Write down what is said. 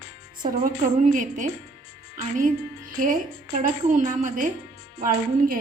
सर्व करून घेते आणि हे कडक उन्हामध्ये वाळवून घ्यायचे.